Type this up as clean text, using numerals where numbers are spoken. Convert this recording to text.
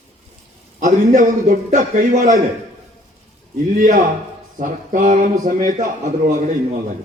ಅದ್ರ ಹಿಂದೆ ಒಂದು ದೊಡ್ಡ ಕೈವಾಡ ಇದೆ. ಇಲ್ಲಿಯ ಸರ್ಕಾರನೂ ಸಮೇತ ಅದರೊಳಗಡೆ ಇನ್ವಾಲ್ವ್ ಆಗಿದೆ.